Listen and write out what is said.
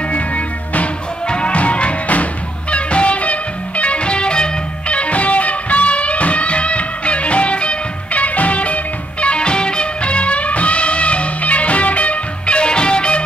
(no speech)